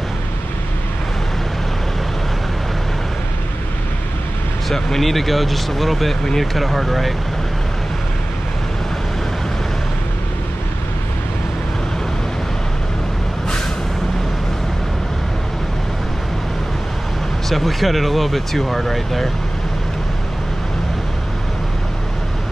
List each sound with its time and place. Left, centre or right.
4.7 s speech: centre
17.5 s speech: centre